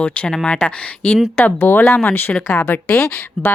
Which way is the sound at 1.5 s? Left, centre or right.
Left.